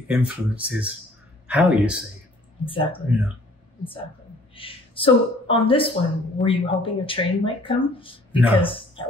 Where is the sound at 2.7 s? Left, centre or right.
Centre.